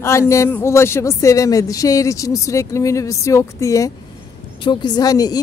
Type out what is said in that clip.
Annem ulaşımı sevemedi. Şehir için sürekli minibüs yok diye. Çok güzel. Hani.